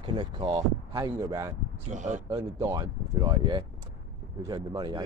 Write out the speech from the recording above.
In a car, hanging around, to earn a dime, if you like, yeah. Who's earned the money, eh?